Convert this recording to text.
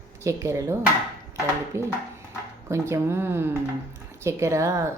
చక్కెరలో కలిపి కొంచెం చక్కెర.